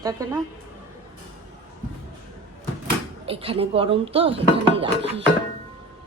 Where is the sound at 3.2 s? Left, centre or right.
Centre.